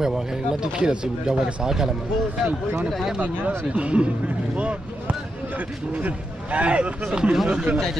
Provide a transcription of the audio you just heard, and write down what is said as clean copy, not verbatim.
ဝဲမး လီၢ်တံၢ်ခံဒီးစံးဒီးဝဲကစးခါလီၤမး.